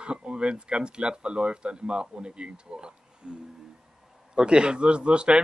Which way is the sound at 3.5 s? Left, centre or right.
Centre.